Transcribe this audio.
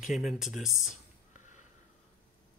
Came into this.